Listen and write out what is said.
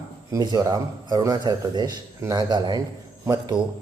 ಮಿಜೋರಾಂ, ಅರುಣಾಚಲ ಪ್ರದೇಶ್, ನಾಗಾಲ್ಯಾಂಡ್ ಮತ್ತು.